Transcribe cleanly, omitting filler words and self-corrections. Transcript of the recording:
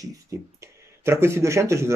Tra questi 200 ci sono